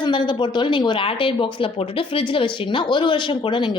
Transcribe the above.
சந்தனத்தை பொறுத்தவரை நீங்கள் ஒரு ஏர்டைட் பாக்ஸில் போட்டுட்டு ஃப்ரிட்ஜில் வச்சிட்டிங்கன்னா ஒரு வருஷம் கூட நீங்கள்.